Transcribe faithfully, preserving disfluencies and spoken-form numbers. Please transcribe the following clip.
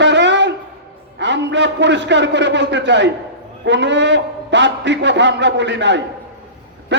আমরা পরিষ্কার করে বলতে চাই, কোনো বাড়তি কথা আমরা বলি নাই।